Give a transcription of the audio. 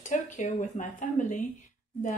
Tokyo with my family.